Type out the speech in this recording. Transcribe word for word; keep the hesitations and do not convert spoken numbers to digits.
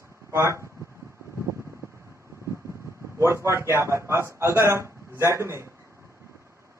Part, fourth part क्या है हमारे पास, अगर हम z में।